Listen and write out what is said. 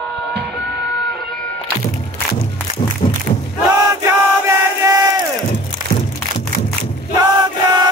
東京ベイ。